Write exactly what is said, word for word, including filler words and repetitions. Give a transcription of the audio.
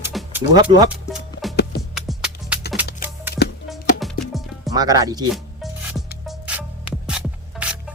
ดูครับดูครับ มากระดาษอีกที